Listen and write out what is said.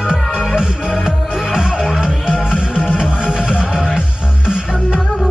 넌 너무.